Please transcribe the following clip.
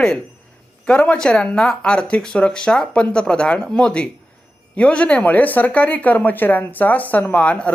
मिळेल. कर्मचाऱ्यांना आर्थिक सुरक्षा. पंतप्रधान मोदी योजनेमुळे सरकारी कर्मचाऱ्यांचा सन्मान.